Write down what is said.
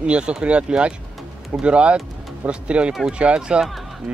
Не сохраняет мяч. Убирает. Прострел не получается.